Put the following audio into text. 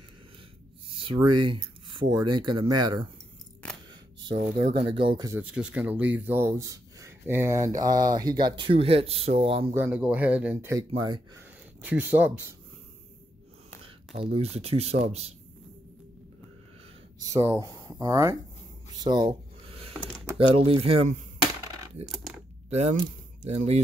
3, 4. It ain't going to matter. So they're going to go because it's just going to leave those. And he got 2 hits, so I'm going to go ahead and take my 2 subs. I'll lose the 2 subs. So, all right. So that'll leave him, them, then leave.